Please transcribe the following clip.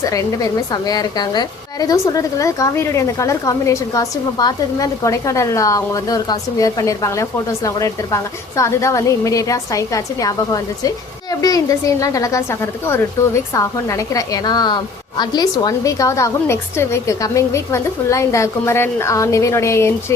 ரெண்டு பேருமே செம்மையா இருக்காங்க. வேற எதுவும் சொல்றதுக்கு இல்லை. காவேரியுடைய அந்த கலர் காம்பினேஷன் காஸ்டியூமை பார்த்ததுமே அந்த கொடைக்கானல் அவங்க வந்து ஒரு காஸ்டியூம் வியர் பண்ணியிருப்பாங்களே, ஃபோட்டோஸ்லாம் கூட எடுத்திருப்பாங்க. ஸோ அதுதான் வந்து இமிடியேட்டாக ஸ்ட்ரைக் ஆச்சு, ஞாபகம் வந்துச்சு. எப்படியும் இந்த சீன்லாம் டெலிகாஸ்ட் ஆகிறதுக்கு ஒரு 2 வீக்ஸ் ஆகும்னு நினைக்கிறேன். ஏன்னா அட்லீஸ்ட் 1 வீக்காவது ஆகும். Next week, coming week வந்து ஃபுல்லாக இந்த குமரன் நிவினுடைய என்ட்ரி.